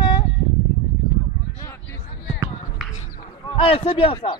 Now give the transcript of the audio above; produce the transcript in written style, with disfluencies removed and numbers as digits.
Allez, c'est bien ça.